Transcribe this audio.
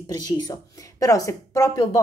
preciso. Però se proprio